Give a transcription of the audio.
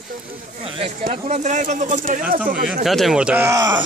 Es que la curandera de cuando controlaba. Está muy bien. Quédate muerto.